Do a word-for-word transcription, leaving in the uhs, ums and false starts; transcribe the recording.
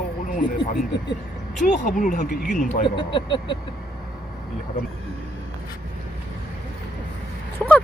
올라온 내 봤는데 저 화분을 함께 이긴 놈도 아이가. 이 하다. 손가락.